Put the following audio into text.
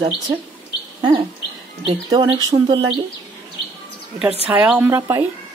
যাচ্ছে। হ্যাঁ, দেখতেও অনেক সুন্দর লাগে। এটার ছায়া আমরা পাই।